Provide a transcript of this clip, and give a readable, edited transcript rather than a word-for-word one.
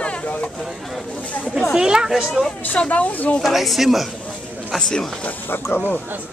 Priscila? Deixa eu dar um zoom. Tá lá em cima. Acima, tá com calor.